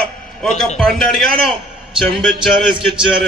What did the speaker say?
ఒక పండు అడిగాను, చెంబిచ్చారు, ఇసుకిచ్చారు.